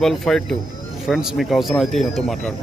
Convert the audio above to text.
552. Friends, మీకు అవసరం అయితే ఈయనతో మాట్లాడు.